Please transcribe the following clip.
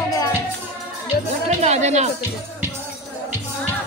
ठंडा देना।